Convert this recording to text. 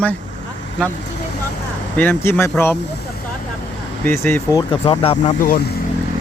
ไหม น้ำ มีน้ำจิ้มให้พร้อม มีซีฟู้ดกับซอสดำนะครับทุกคน